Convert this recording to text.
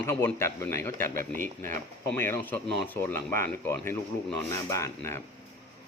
ข้างบนจัดแบบไหนก็จัดแบบนี้นะครับพ่อแม่ต้องนอนโซนหลังบ้านไว้ก่อนให้ลูกๆนอนหน้าบ้านนะครับ